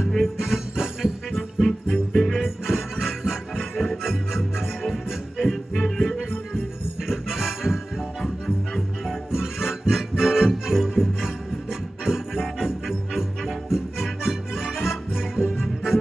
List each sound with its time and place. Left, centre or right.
0.1 s music: centre
1.3 s music: centre
2.4 s music: centre
7.1 s music: centre